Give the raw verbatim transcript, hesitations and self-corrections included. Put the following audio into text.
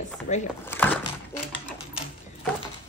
Right here.